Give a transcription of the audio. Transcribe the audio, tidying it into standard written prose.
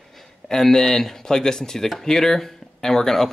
And then plug this into the computer, and we're going to open